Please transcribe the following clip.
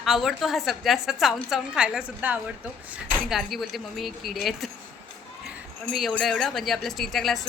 आवडतो हा सब्जा, असा चावून चावून खायला सुद्धा आवडतो. आणि गार्गी बोलते, मम्मी, हे किडे आहेत. पण मी एवढं एवढं म्हणजे आपल्या स्टीलच्या ग्लास.